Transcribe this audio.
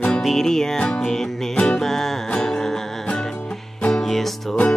Me hundiría en el mar. Y esto.